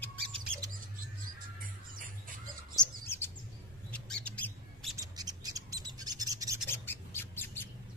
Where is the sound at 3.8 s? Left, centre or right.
Centre.